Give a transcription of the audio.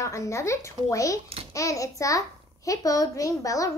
Another toy, and it's a Hippo Dreambella